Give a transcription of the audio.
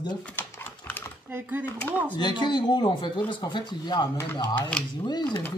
Il n'y a que des gros en ce moment. Il n'y a que des gros là en fait, ouais, parce qu'en fait hier, madame a râlé, elle disait ouais, c'est un peu.